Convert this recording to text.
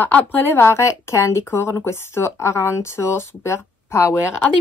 A prelevare Candy Corn, questo arancio super power. Ha dei